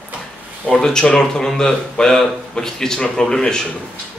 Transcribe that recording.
Orada çöl ortamında bayağı vakit geçirme problemi yaşıyordum.